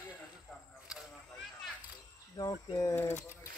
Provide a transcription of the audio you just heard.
Donc.